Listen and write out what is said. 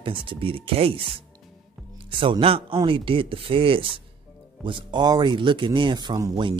Happens to be the case. So not only did the feds was already looking in from when